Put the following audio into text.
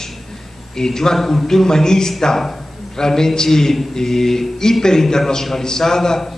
De uma cultura humanista realmente hiper internacionalizada.